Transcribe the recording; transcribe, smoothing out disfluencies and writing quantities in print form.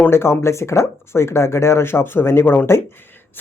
ఉండే కాంప్లెక్స్ ఇక్కడ. సో ఇక్కడ గడియారాల షాప్స్ ఇవన్నీ కూడా ఉంటాయి.